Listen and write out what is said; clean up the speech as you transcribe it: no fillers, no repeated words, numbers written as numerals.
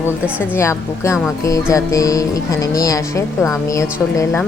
বলতেছে যে আব্বুকে আমাকে যাতে এখানে নিয়ে আসে, তো আমিও চলে এলাম।